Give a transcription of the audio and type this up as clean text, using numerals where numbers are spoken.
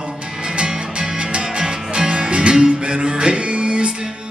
You've been raised in